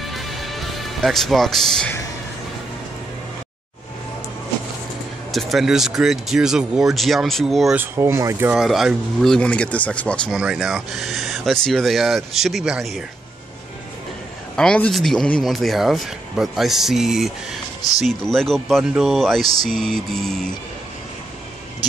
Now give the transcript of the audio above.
Xbox. Defender's Grid, Gears of War, Geometry Wars. Oh my god, I really want to get this Xbox One right now. Let's see where they at. Should be behind here. I don't know if this is the only ones they have, but I see the Lego bundle. I see the